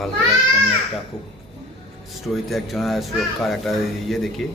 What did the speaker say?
একটা খুব স্টোরিতে একজনের সুরক্ষার একটা ইয়ে দেখি।